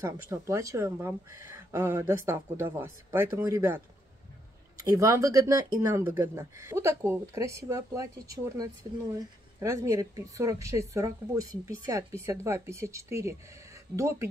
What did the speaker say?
Сам, что оплачиваем вам доставку до вас. Поэтому, ребят, и вам выгодно, и нам выгодно. Вот такое вот красивое платье черное цветное. Размеры 46, 48, 50, 52, 54 до